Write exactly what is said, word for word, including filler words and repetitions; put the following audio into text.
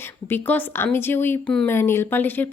Because আমি যে ওই নেল পালিশের।